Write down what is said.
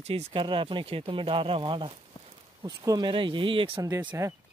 चीज़ कर रहा है, अपने खेतों में डाल रहा है, वहाँ डाल, उसको मेरा यही एक संदेश है।